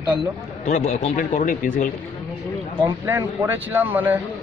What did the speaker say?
টানলো। তোমরা কমপ্লেন করোনি প্রিন্সিপালকে? কমপ্লেন করেছিলাম, মানে।